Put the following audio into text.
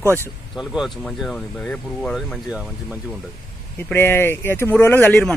చల్లుకోవచ్చు, మంచిగా ఉంది. ఏ పురుగు పడదు, మంచిగా ఉంటుంది. ఇప్పుడు అయితే 3 రోజులకు చల్లిరు మనం.